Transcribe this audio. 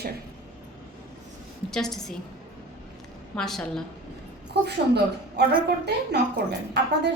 Just see, মাশাআল্লাহ। খুব সুন্দর। অর্ডার করতে নক করবেন আপনাদের।